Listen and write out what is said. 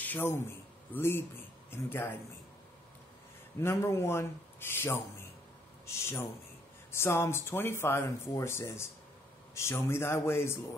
Show me, lead me, and guide me. Number one, show me. Show me. Psalms 25:4 says, "Show me thy ways, Lord.